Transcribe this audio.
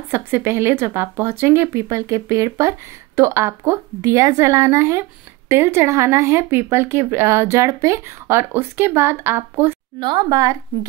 सबसे पहले जब आप पहुंचेंगे पीपल के पेड़ पर तो आपको दिया जलाना है, तिल चढ़ाना है पीपल के जड़ पे, और उसके बाद आपको 9 बार